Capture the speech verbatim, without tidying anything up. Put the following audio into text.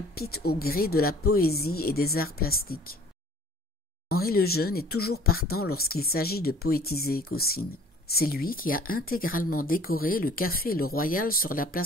Palpite au gré de la poésie et des arts plastiques. Henri Lejeune est toujours partant lorsqu'il s'agit de poétiser Écaussinnes. C'est lui qui a intégralement décoré le café Le Royal sur la place.